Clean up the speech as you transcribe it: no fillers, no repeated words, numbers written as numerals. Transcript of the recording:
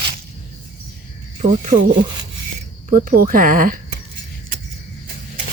โพดโพ โพดโพขา